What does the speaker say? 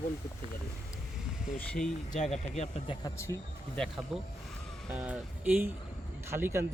করতে পারি। তো সেই জায়গাটাকে আপনার দেখাচ্ছি, দেখাবো। এই ঢালিকান্দি।